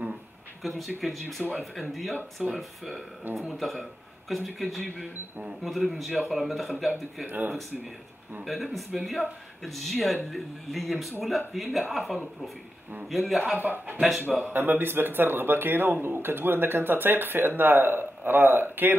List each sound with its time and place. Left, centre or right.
0.6 s speech: centre
7.2 s a man's voice: right
8.7 s speech: centre
13.6 s a man's voice: right